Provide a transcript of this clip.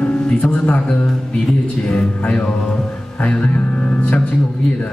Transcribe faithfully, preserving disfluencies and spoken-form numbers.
李宗盛大哥、李烈杰，还有还有那个像金融业的。